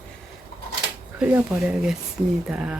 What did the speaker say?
흘려버려야겠습니다.